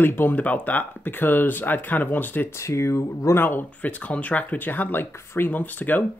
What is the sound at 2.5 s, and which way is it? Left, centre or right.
Speech, left.